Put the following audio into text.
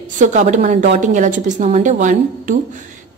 So కాబట్టి మనం dating ఎలా చూపిస్తున్నామంటే 1 2.